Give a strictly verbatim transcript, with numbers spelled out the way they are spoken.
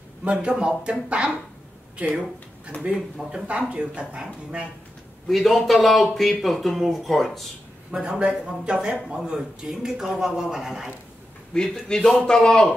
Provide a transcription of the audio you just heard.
Mình có một chấm tám triệu thành viên, một chấm tám triệu tài khoản hiện nay. We don't allow people to move coins. Mình không để không cho phép mọi người chuyển cái coin qua qua và lại lại. We, we don't allow.